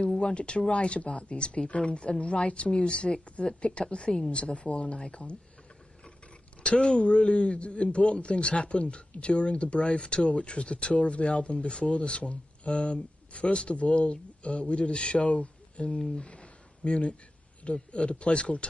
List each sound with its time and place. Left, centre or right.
0.2 s a man's voice: left
6.7 s speech: centre
7.0 s a man's voice: left
15.3 s a sound: left
17.6 s a man's voice: left